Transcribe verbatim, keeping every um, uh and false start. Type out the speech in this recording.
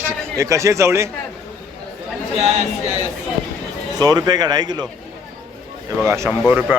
हे कसे चवळे? सौ रुपये का ढाई किलो? हे बघा, शंभर रुपये.